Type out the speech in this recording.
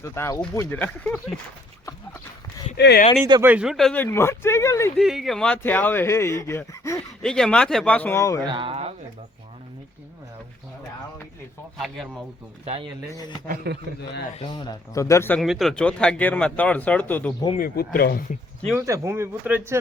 તો ત્યાં ઊભું જ રાખવું. એ આણી તો ભાઈ છૂટે છે, મોટરસાઇકલ લીધી કે માથે આવે હે, ઈ કે માથે પાછું આવે. આવે બાપુ, આણું નીચે ન હોય આવું. આણું એટલે ચોથા ગેરમાં આવતું. ચાઈએ લઈ ચાલુ થયું તો આ ઢોંગરા. તો દર્શક મિત્રો, ચોથા ગેરમાં તળ સડતું હતું. ભૂમિપુત્ર કેવું છે? ભૂમિપુત્ર જ છે.